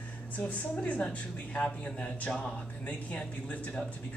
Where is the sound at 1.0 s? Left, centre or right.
Left.